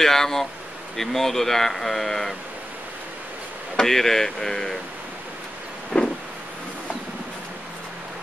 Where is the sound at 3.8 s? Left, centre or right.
Centre.